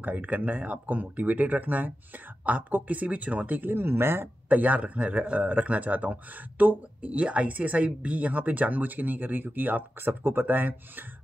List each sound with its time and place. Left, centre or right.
0.0 s a woman's voice: right
3.7 s speech: right
4.5 s a woman's voice: right